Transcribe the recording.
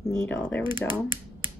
Needle. There we go.